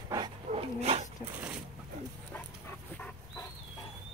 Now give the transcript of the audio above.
І ось така.